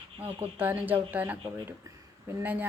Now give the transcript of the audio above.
കുത്താനും ചവിട്ടാനൊക്കെ വരും. പിന്നെ ഞാൻ.